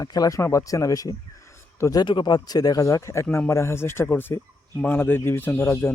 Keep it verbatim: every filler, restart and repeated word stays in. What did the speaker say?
খেলার সময় পাচ্ছি না বেশি, তো যেটুকু পাচ্ছি দেখা যাক, এক নম্বরে আসার চেষ্টা করছি বাংলাদেশ ডিভিশন ধরার জন্য।